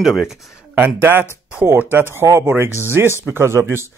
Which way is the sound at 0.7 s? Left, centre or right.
Right.